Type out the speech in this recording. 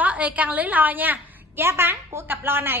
Có ê căng lưới loa nha. Giá bán của cặp loa này.